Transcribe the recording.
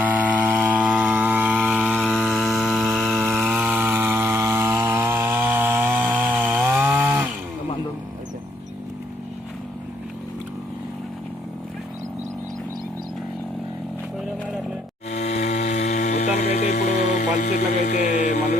మందు అయితే. మొత్తానికైతే ఇప్పుడు బంతి చెట్లకైతే మందు.